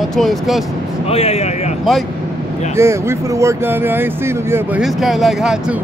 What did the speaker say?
Montoya's Customs. Oh, yeah. Mike? Yeah. Yeah, we for the work down there. I ain't seen him yet, but his Cadillac hot too.